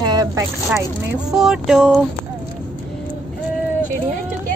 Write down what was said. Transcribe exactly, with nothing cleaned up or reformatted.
है back side में photo. चिड़िया।